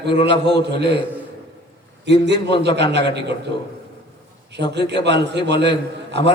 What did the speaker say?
পীরুল্লাহ ফৌত হলে 3 দিন পর্যন্ত কান্নাকাটি করতো। শকিকে বালখি বলেন, আমার